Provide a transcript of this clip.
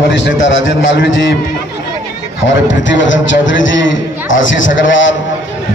वरिष्ठ नेता राजेंद्र मालवीय जी, हमारे प्रीतिवर्धन चौधरी जी, आशीष अग्रवाल।